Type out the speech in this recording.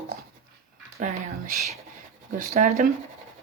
Ben yanlış gösterdim.